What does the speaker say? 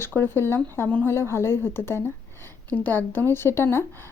করে ফেললাম। এমন হলে ভালোই হতো, তাই না? কিন্তু একদমই সেটা না।